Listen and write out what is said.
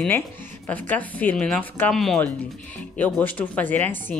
Né? Para ficar firme, não ficar mole. Eu gosto de fazer assim.